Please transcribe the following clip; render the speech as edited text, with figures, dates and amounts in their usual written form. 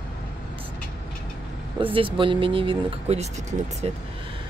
Вот здесь более-менее видно, какой действительно цвет.